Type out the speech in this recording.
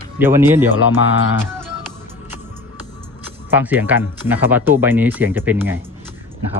เดี๋ยววันนี้เดี๋ยวเรามา ฟังเสียงกันนะครับ ว่าตู้ใบนี้เสียงจะเป็นยังไง นะครับ